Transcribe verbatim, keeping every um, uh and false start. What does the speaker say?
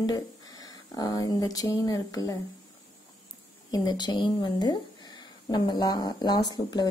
இந்த செயின் இருக்குல்ல, இந்த செயின் வந்து நம்ம லா லாஸ்ட் லூப்பில்.